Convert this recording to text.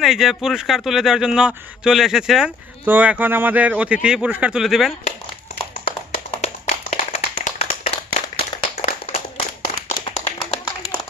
এই যে পুরস্কার তুলে দেওয়ার জন্য চলে এসেছেন। তো এখন আমাদের অতিথি পুরস্কার তুলে দিবেন।